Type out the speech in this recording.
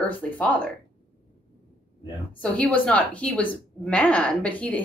earthly father. Yeah. So he was not, he was man, but he